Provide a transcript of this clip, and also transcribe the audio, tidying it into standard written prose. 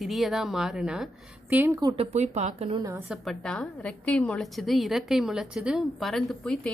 சிறியதாக மாறினா. தேன் கூட்டை போய் பார்க்கணுன்னு ஆசைப்பட்டா. ரெக்கை முளைச்சது, இறக்கை முளைச்சது, பறந்து போய்.